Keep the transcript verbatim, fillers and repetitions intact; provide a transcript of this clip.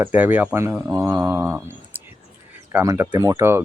त्यावेळी आपण काय म्हणतात ते मोठं.